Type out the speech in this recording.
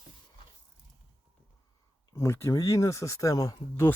Мультимедійна система.